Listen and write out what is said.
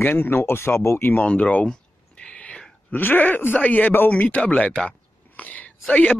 Inteligentną osobą i mądrą, że zajebał mi tableta. Zajebał.